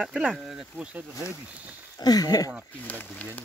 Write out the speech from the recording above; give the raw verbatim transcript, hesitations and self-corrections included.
Itulah. Habis.